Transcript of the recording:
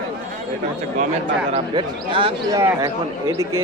এটা হচ্ছে গমের বাজার আপডেট। এখন এদিকে।